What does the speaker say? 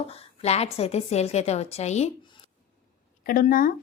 Flats అయితే సేల్కి అయితే వచ్చాయి. ఇక్కడున్న.